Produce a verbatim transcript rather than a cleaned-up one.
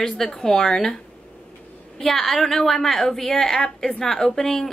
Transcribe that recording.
Here's the corn. Yeah, I don't know why my Ovia app is not opening.